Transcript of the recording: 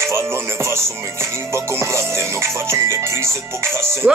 Vallonen var som en kniv bakom ratten och kvarts mille priset på kassen.